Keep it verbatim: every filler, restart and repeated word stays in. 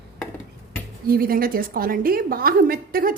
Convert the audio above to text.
ఈ విధంగా చేసుకోవాలండి. బాగా మెత్తగా.